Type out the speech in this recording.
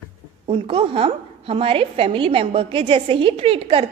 उनको हम हमारे फैमिली मेंबर के जैसे ही ट्रीट करते।